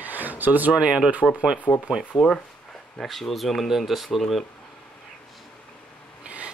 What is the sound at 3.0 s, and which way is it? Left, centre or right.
Speech, centre.